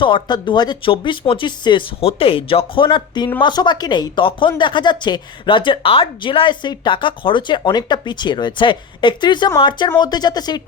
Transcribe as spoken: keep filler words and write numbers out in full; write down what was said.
অর্থাৎ দু হাজার চব্বিশ পঁচিশ শেষ হতে যখন আর তিন মাসও বাকি নেই, তখন দেখা যাচ্ছে রাজ্যের আট জেলায় সেই টাকা খরচে অনেকটা পিছিয়ে রয়েছে। একত্রিশে মার্চের মধ্যে যাতে সেই।